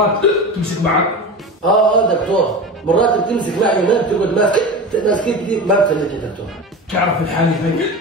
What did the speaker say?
تمسك معك؟ دكتور، مرات بتمسك معي وما بتقعد ماسك دي ما بتفلتني دكتور. تعرف الحالة هاي؟